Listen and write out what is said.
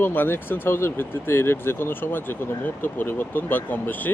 এবং money exchange হাউসের ভিত্তিতে এই রেট যে কোনো সময় যে কোনো মুহূর্তে পরিবর্তন বা কম বেশি।